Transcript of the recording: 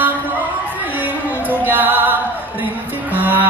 พร้อมสิ่งทุกอย่างริมฝีปา